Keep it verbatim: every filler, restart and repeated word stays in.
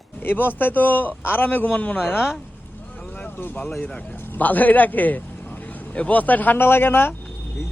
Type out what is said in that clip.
এই বস্তায় তো আরামে ঘুমান মনে হয় না? আল্লাহ তো ভালোই রাখে। ভালোই রাখে। এই বস্তায় ঠান্ডা লাগে না?